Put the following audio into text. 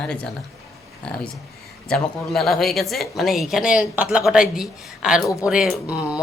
আরে জ্বালা। হ্যাঁ, ওই যে জামা কাপড় মেলা হয়ে গেছে, মানে এইখানে পাতলা কটাই দিই, আর ওপরে।